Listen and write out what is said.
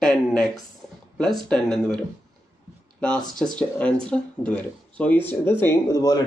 10x plus 10 എന്ന് വരും. Last answer ഇത് വരും. സോ ഈ ഇത് സെയിം ഇതുപോലെ.